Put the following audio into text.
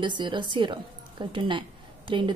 0 0 equal to 9. 3 into